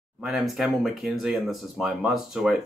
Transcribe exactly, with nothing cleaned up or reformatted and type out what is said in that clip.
My name is Campbell McKenzie and this is my Mazda two eight.